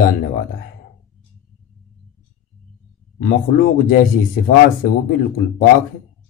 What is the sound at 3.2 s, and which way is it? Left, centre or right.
Speech, left.